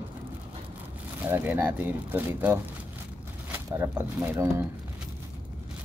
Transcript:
Lalagay natin ito dito para pag mayroong.